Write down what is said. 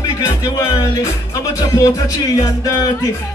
Big like the world. I'ma chop out a tree and dirty.